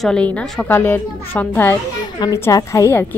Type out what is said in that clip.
চলেই না। সকালে সন্ধ্যায় আমি চা খাই আর কি।